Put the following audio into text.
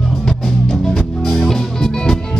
(no speech)